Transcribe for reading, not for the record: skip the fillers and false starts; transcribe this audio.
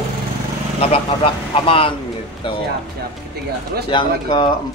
Nabrak-nabrak aman gitu. Siap, siap. Ketiga. Terus yang keempat.